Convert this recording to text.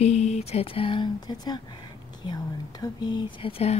짜장 짜장 귀여운 토비 짜장.